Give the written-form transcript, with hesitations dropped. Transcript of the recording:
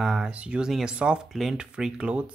Using a soft lint-free cloth.